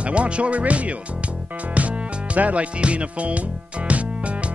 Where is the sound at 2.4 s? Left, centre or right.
Right.